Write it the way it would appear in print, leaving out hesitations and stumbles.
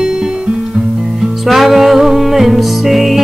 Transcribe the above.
Spiral made me see.